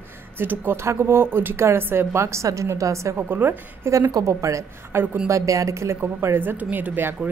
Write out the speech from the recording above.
যিটো কথা ক'ব অধিকাৰ আছে, বাক স্বাধীনতা আছে সকলোৰে, সেইকাৰণে ক'ব পাৰে। আৰু কোনোবাই বেয়া দেখিলে ক'ব পাৰে যে তুমি এইটো বেয়া কৰি।